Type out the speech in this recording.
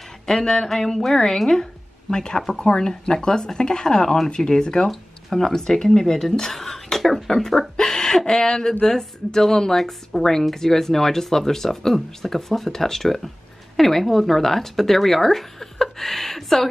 And then I am wearing my Capricorn necklace. I think I had that on a few days ago, if I'm not mistaken. Maybe I didn't. I can't remember. And this Dylanlex ring, because you guys know I just love their stuff. Oh, there's like a fluff attached to it. Anyway, we'll ignore that, but there we are. So